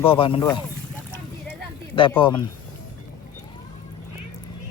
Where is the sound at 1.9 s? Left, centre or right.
Centre.